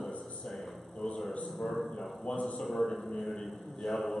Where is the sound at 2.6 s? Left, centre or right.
Centre.